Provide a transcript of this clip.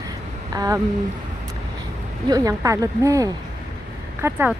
อยู่อิหยัง ป้ายรถเมล์ เขาเจ้า